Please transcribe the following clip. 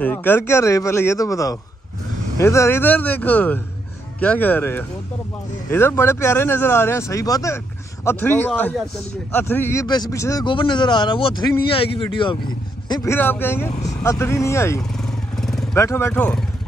कर क्या रहे पहले ये तो बताओ। इधर इधर देखो क्या कह रहे हो, इधर बड़े प्यारे नजर आ रहे हैं। सही बात है। अथरी अथरी ये पीछे से गोबर नजर आ रहा है, वो अथरी नहीं आएगी वीडियो आपकी, फिर आप कहेंगे अथरी नहीं आई। बैठो बैठो।